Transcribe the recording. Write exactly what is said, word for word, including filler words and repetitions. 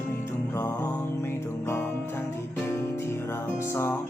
ไม่ต้องร้องไม่ต้องร้องทางที่ดีที่เราสอง